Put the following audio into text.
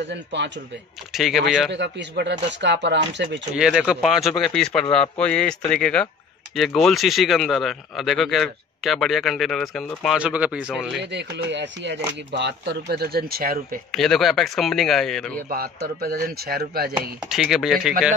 दर्जन 5 रुपए। ठीक है भैया, रुपए का पीस पड़ रहा है, 10 का आप आराम से बेचोगे। ये देखो 5 रुपए का पीस पड़ रहा है आपको। ये इस तरीके का, ये गोल शीशी के अंदर है। और देखो क्या क्या बढ़िया कंटेनर है इसके अंदर, 5 रुपए का पीस है ओनली। ये देख लो, ऐसी आ जाएगी 72 रुपए दर्जन, 6 रुपए। ये देखो एपेक्स कंपनी का है, ये देखो ये 72 रुपए दर्जन, 6 रुपए आ जाएगी। ठीक है भैया, ठीक है।